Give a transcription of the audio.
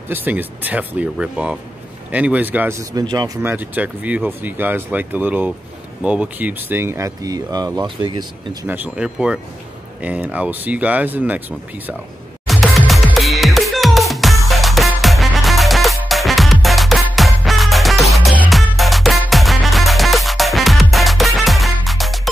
This thing is definitely a ripoff. Anyways, guys, it's been John from Magic Tech Review. Hopefully you guys like the little Mobile Cubes thing at the Las Vegas International Airport. And I will see you guys in the next one. Peace out. Here we go.